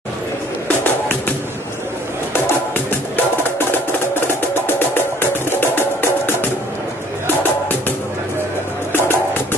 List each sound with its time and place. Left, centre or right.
4.6 s music: left
9.0 s music: left